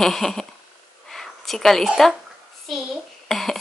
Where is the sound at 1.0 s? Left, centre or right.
Centre.